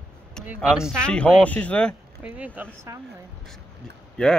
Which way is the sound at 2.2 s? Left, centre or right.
Right.